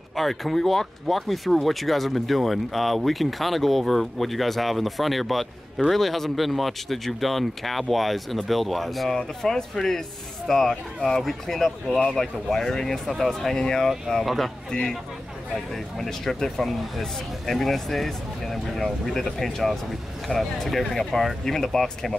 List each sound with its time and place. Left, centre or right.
0.1 s speech: centre
14.2 s speech: centre
14.7 s speech: centre